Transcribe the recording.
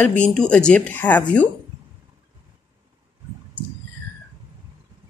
Been to Egypt, have you?